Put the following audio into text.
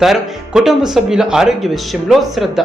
కుటుంబ సభ్యుల ఆరోగ్య విషయంలో శ్రద్ధ.